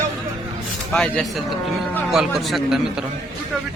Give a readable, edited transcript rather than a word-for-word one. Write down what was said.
पाहिजे असेल तर तुम्ही कॉल करू शकता मित्रांनो.